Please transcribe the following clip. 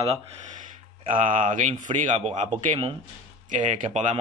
A Game Freak, a Pokémon, que podamos.